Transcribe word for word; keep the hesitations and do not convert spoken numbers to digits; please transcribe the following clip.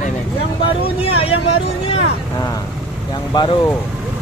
Ini. Yang barunya, yang barunya. Nah, yang baru.